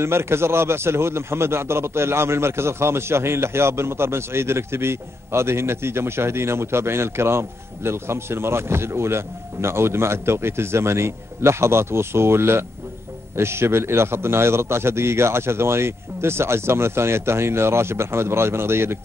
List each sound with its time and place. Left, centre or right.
0.0 s a man's voice: right